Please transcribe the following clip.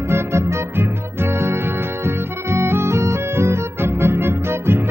(no speech)